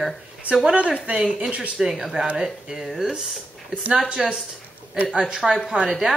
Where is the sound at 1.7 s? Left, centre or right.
Centre.